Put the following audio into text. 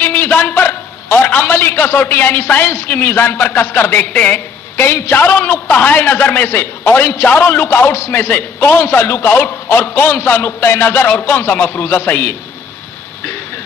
मीज़ान पर और अमली कसौटी यानी साइंस की मीज़ान पर कसकर देखते हैं कि इन चारों नुक्ता नजर में से और इन चारों लुकआउट्स में से कौन सा लुकआउट और कौन सा नुक्ता नजर और कौन सा मफरूजा सही है।